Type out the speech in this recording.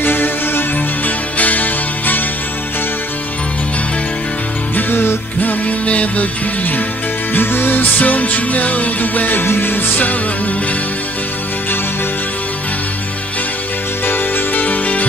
You the come, you never be. You the sun, you know the way you sorrow.